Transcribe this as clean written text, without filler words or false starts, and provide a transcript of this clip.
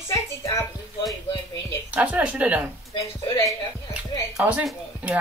Set it up before you go and bring it. That's what I should have done. I wasn't. Yeah.